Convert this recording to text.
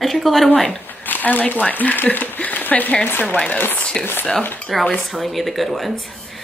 I drink a lot of wine. I like wine. My parents are winos too, so they're always telling me the good ones.